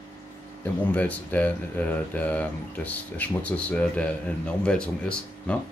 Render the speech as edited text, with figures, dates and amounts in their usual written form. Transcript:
Im Umwelt des Schmutzes, der in der Umwälzung ist. Ne?